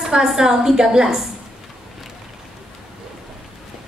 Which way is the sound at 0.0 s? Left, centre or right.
Centre.